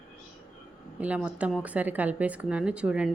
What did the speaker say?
ఇలా మొత్తం ఒకసారి కలిపేసుకున్నాను చూడండి.